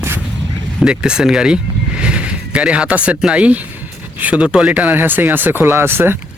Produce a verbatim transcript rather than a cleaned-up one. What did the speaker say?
দেখতেছেন গাড়ি, গাড়ি হাতা সেট নাই, শুধু ট্রলি টানার হ্যাসিং আছে, খোলা আছে।